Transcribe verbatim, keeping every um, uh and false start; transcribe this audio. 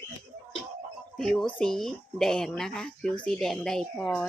ผิวสีแดงนะคะ ผิวสีแดงได้พอ